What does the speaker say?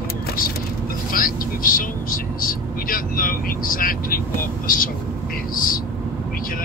For us. The fact with souls is we don't know exactly what a soul is. We can